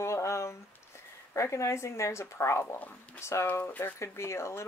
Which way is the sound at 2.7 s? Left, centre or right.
Left.